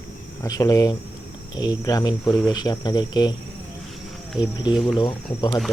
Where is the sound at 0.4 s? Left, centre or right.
Centre.